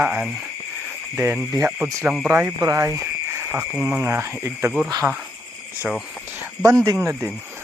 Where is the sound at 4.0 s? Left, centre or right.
Right.